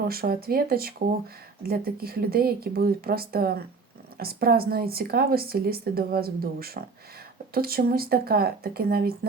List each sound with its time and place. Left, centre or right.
0.1 s speech: right